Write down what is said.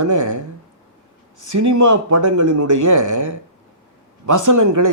Cinema படங்களினுடைய வசனங்களை.